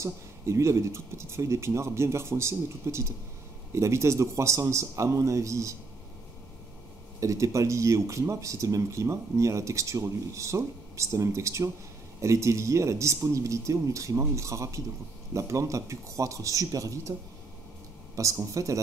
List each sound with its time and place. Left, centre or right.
0.0 s speech: right
7.2 s speech: right
18.1 s speech: right